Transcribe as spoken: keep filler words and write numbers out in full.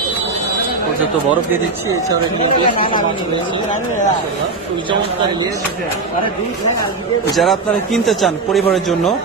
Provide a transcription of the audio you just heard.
পর্যাপ্ত বরফ দিয়ে দিচ্ছি। এছাড়াও এখানে বেশ কিছু মাছ রয়েছে, মাশাআল্লাহ, খুবই চমৎকার ইলিশ। যারা আপনারা কিনতে চান পরিবারের জন্য।